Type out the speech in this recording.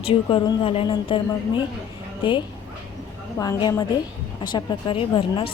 जीव करून झाल्यानंतर मग मी ते वांग्यामध्ये अशा प्रकारे भरणार.